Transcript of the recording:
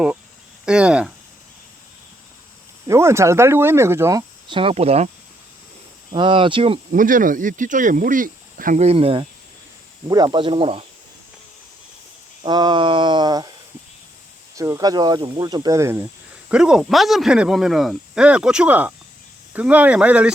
예. 요거는 잘 달리고 있네, 그죠? 생각보다. 아, 지금 문제는 이 뒤쪽에 물이 한 거 있네. 물이 안 빠지는구나. 아, 저거 가져와가지고 물을 좀 빼야 되겠네. 그리고 맞은편에 보면은, 예, 고추가 건강하게 많이 달리.